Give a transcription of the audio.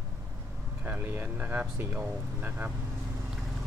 Carrier นะครับ 4 โอห์มนะครับ